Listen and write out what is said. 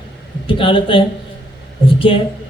കുട്ടിക്കാലത്ത് ഒരിക്കൽ.